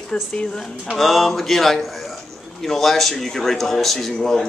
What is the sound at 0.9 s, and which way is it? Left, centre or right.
A man's voice, centre.